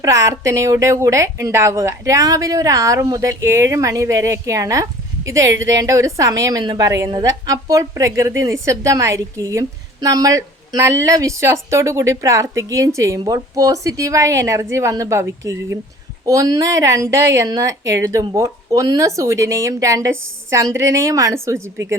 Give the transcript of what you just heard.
പ്രാർത്ഥനയുടെ കൂടെ ഉണ്ടാവുക. രാവിലെ ഒരു 6 മുതൽ 7 മണി വരെയൊക്കെയാണ് ഇത് എഴുതേണ്ട ഒരു സമയമെന്ന് പറയുന്നത്. അപ്പോൾ പ്രകൃതി നിശബ്ദമായിരിക്കുകയും നമ്മൾ നല്ല വിശ്വാസത്തോടു കൂടി പ്രാർത്ഥിക്കുകയും ചെയ്യുമ്പോൾ പോസിറ്റീവായ എനർജി വന്ന് ഭവിക്കുകയും 1 2 എന്ന് എഴുതുമ്പോൾ 1 സൂര്യനെയും 2 ചന്ദ്രനെയുമാണ് സൂചിപ്പിക്കുന്നത്.